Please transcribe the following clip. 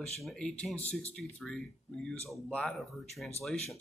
In 1863, we use a lot of her translations.